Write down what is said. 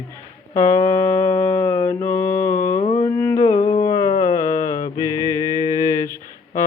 আনন্দ আবেশ।